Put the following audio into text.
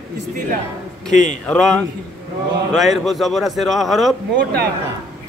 ইস্তিলা। খি র, র এর উপর জবর আছে, র হরফ মোটা।